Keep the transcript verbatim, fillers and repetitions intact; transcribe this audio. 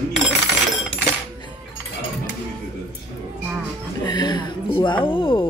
자, 와우.